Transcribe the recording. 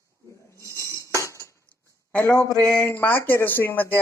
Hello friend, माँ के रसोईमध्ये.